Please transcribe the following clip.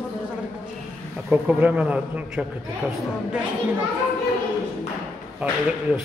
A koliko vremena čekate, kad ste? 10 minuta. A